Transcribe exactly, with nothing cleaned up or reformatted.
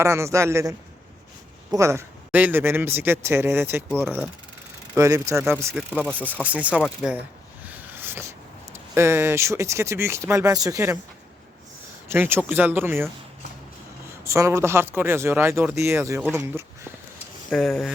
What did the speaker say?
Aranızda halledin. Bu kadar. Değil de benim bisiklet T R'de tek bu arada. Böyle bir tane daha bisiklet bulamazsınız. Hasınsa bak be. Ee, şu etiketi büyük ihtimal ben sökerim. Çünkü çok güzel durmuyor. Sonra burada hardcore yazıyor. Ride or die yazıyor. Oğlum dur. Ee,